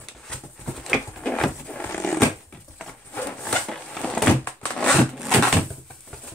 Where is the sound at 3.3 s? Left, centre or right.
Centre.